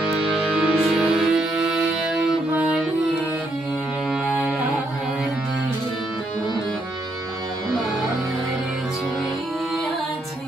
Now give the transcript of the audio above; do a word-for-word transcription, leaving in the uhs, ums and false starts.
সুরে বাণীর মালা দিয়ে তুমি আমার ছুঁইয়াছিলে।